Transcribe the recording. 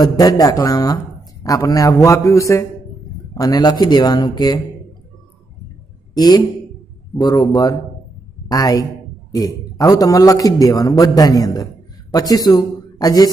બધા જ દાખલામાં આપણને આવું આપ્યું છે અને લખી દેવાનું કે એ બરોબર આઈ એ. આવું તમારે લખી જ દેવાનું બધાની અંદર. પછી શું? આ જે